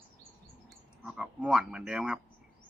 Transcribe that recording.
แล้วก็ม้วนเหมือนเดิมครับ